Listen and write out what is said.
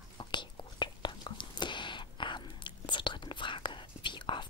Okay, gut, danke. Ähm, zur dritten Frage. Wie oft